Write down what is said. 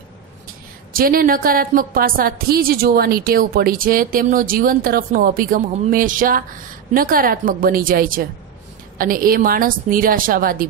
જેને નકારાત્મક પાસાથી જ જોવાની ટેવ પડી છે તેમનો જીવન તરફનો અભિગમ હંમેશા નકારાત્મક બની જાય છે અને એ માણસ નિરાશાવાદી.